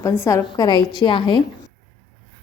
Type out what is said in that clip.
आपण सर्व करायची आहे.